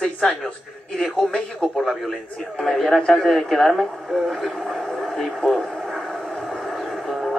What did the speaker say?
Años y dejó México por la violencia. Me diera chance de quedarme y pues.